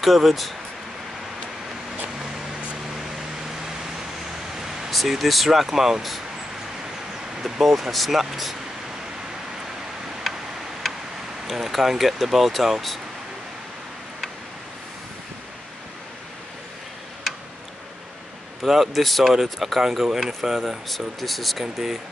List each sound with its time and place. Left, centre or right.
0.0 s speech: centre
2.7 s a sound: right
4.6 s a sound: centre
4.9 s speech: centre
7.4 s speech: centre
11.4 s speech: centre
18.6 s speech: centre